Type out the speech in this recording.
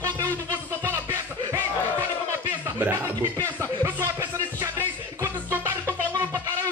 Conteúdo, você só fala peça. Ei, fala como uma peça. Brabo. Que me pensa, eu sou uma peça nesse xadrez. Enquanto esses otários tão falando pra caralho.